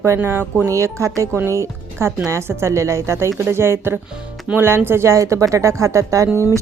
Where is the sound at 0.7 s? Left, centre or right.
Right.